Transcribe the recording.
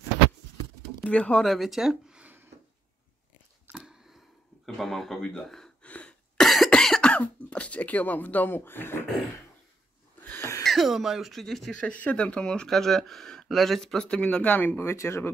Dwie chore, wiecie? Chyba mam covida. Patrzcie, jakiego mam w domu. On ma już 36,7, to mu już każe leżeć z prostymi nogami, bo wiecie, żeby